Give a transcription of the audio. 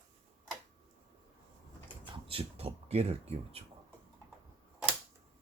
북칩 덮개를 끼워주고.